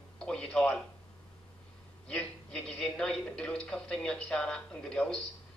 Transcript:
ቆይተዋል። ይህ የጊዜና የእድሎች ከፍተኛ ኪሳራ እንግዲያውስ